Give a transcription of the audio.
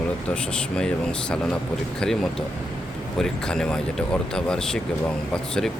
মূলত সবসময় এবং সালানা পরীক্ষারই মতো পরীক্ষা নেওয়া হয়, যেটা অর্ধবার্ষিক এবং বাৎসরিক।